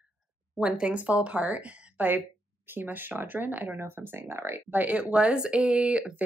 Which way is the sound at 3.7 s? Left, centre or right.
Right.